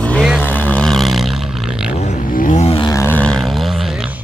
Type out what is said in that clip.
Pieci. 6.